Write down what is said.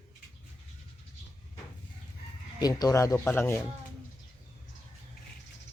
Pinturado pa lang yan.